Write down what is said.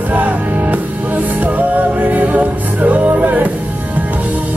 Like a storybook story.